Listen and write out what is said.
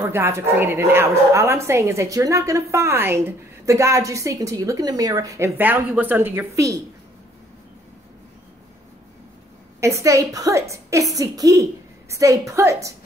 Our gods are created in hours. All I'm saying is that you're not going to find the God you seek until you look in the mirror and value what's under your feet. And stay put is the key. Stay put.